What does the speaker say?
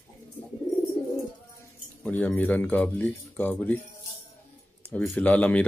और ये अमीरन काबरी अभी फ़िलहाल अमीरन।